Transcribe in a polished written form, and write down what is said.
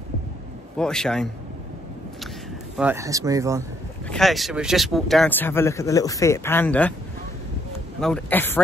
What a shame. Right, let's move on. Okay, so we've just walked down to have a look at the little Fiat Panda. An old F.